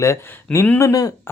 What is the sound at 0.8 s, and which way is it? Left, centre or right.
Speech, left.